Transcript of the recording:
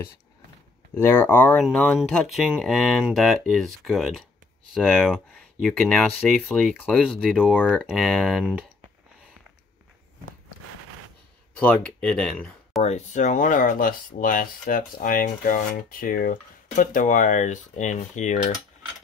There are none touching, and that is good. So you can now safely close the door and plug it in. Alright, so one of our last steps, I am going to put the wires in here.